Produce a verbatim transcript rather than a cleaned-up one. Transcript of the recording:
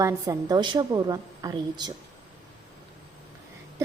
സന്തോഷപൂർവ്വം അറിയിച്ചു.